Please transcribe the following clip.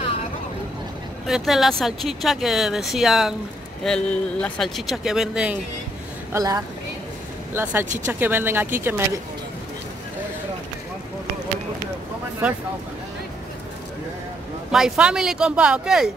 Esta es la salchicha que decían, las salchichas que venden. Hola. Las salchichas que venden aquí que me... My family compa, ok.